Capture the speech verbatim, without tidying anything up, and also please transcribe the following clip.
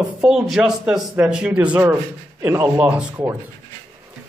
Full justice that you deserve in Allah's court.